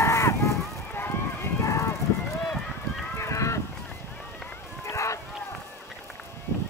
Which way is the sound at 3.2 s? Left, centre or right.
Left.